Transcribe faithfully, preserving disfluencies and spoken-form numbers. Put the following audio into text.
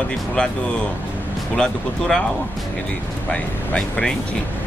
Ir para o lado, pro lado cultural, ele vai, vai em frente.